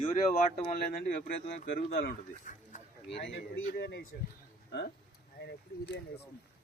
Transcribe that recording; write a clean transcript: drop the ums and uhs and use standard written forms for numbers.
Urea వాడటం వల్ల ఏంటంటే విపరీతమైన పెరుగుదల ఉంటుంది. ఆయన ఎప్పుడు యూరియా వేసాడు? ఆ? ఆయన ఎప్పుడు యూరియా వేసాడు?